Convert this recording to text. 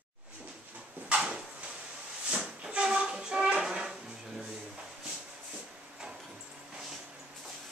Tu cherches quelque chose? Je l'avais.